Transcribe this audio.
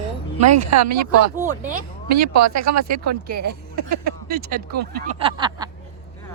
ไม่ค่ะไม่ยี่ปอ พูดเด้ ไม่ยี่ปอใช้คำว่าเซตคนแก่ ในแชทกลุ่ม